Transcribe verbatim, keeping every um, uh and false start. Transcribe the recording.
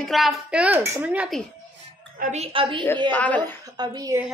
Craft समझ नहीं आती। अभी अभी ये पागल है। अभी ये है।